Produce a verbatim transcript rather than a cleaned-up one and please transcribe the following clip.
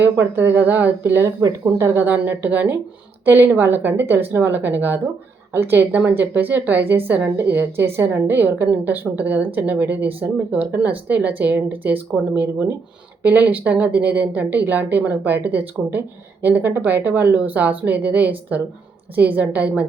ఉపయోగపడుతుంది కదా, పిల్లలకు పెట్టుకుంటారు కదా అన్నట్టుగాని తెలియని వాళ్ళకండి, తెలిసిన వాళ్ళకని కాదు. అలా చేద్దామని చెప్పేసి ట్రై చేశానండి చేశానండి. ఎవరికైనా ఇంట్రెస్ట్ ఉంటుంది కదా అని చిన్న వీడియో తీస్తాను. మీకు ఎవరికైనా నచ్చితే ఇలా చేయండి, చేసుకోండి మీరు కూడా. పిల్లలు ఇష్టంగా తినేది ఏంటంటే ఇలాంటివి మనకు బయట తెచ్చుకుంటే, ఎందుకంటే బయట వాళ్ళు సాసులు ఏదేదో వేస్తారు, సీజన్ టైం.